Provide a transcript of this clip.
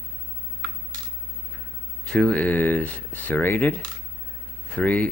2 is serrated. 3